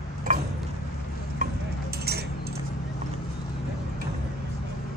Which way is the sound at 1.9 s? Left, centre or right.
Right.